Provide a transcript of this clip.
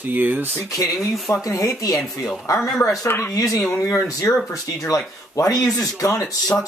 To use. Are you kidding me? You fucking hate the Enfield. I remember I started using it when we were in Zero Prestige. You're like, why do you use this gun? It sucks.